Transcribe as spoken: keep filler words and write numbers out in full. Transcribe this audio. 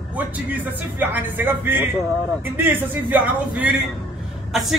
Wejigiisa si fiican isaga fiiri, indhihiisa si fiican u fiiri. Asiga.